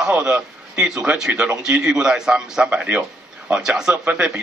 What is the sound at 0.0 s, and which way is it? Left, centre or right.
A man's voice, centre.